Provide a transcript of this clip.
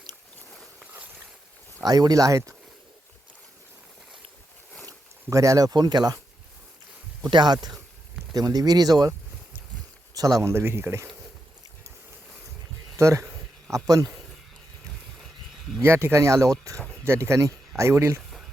आईवडील आहेत. घरी आल्यावर फोन केला, कुठे आहात? ते म्हणले विहिरीजवळ. चला म्हणलं विहिरीकडे. तर आपण या ठिकाणी आलो आहोत ज्या ठिकाणी आईवडील.